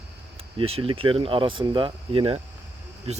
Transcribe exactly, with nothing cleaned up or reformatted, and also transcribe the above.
Yeşilliklerin arasında yine güzel.